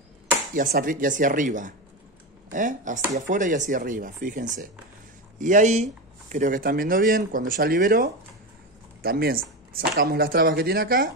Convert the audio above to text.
Y hacia arriba, ¿eh? Hacia afuera y hacia arriba, fíjense. Y ahí, creo que están viendo bien, cuando ya liberó, también sacamos las trabas que tiene acá.